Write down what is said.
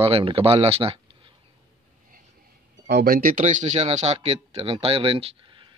Okay, nagkabalas na. Oh, 23 na siya nga sakit ng tire wrench.